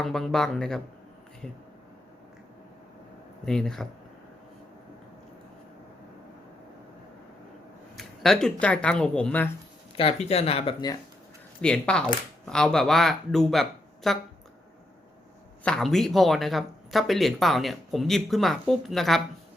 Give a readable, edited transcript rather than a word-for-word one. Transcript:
บังบังนะครับ นี่นะครับ แล้วจุดจ่ายตังค์ของผมนะการพิจารณาแบบเนี้ย เหรียญเปล่า เอาแบบว่าดูแบบสัก3 วิพอนะครับ ถ้าเป็นเหรียญเปล่าเนี่ย ผมหยิบขึ้นมาปุ๊บนะครับ